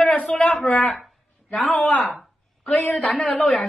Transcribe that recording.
这塑料盒，然后啊，搁一个咱这个肉眼。